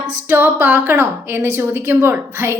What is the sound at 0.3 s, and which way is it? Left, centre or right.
A woman's voice, right.